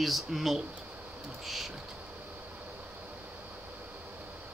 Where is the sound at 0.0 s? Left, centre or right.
Centre.